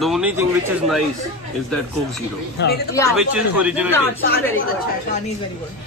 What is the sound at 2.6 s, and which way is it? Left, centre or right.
Speech, left.